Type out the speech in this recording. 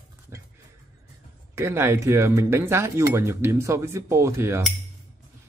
Cái này thì mình đánh giá ưu và nhược điểm so với Zippo thì.